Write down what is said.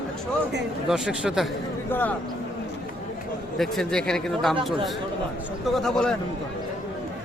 দর্শক শ্রোতা দেখছেন যে এখানে কিন্তু দাম চলছে। সত্য কথা বলেন।